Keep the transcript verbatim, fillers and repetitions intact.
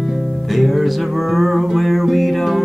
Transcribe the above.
There's a world where we don't.